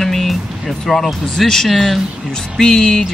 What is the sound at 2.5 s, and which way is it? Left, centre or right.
Speech, centre.